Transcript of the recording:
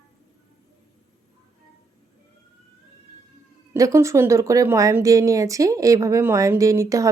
দেখুন সুন্দর করে ময়াম দিয়ে নিয়েছি। এইভাবে ময়াম দিয়ে নিতে হবে।